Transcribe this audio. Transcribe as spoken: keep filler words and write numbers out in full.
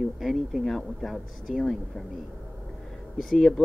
Anything out without stealing from me. You see, a